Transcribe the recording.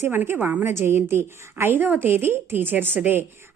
మనకి వామన జయంతి. 5వ తేదీ టీచర్స్ డే.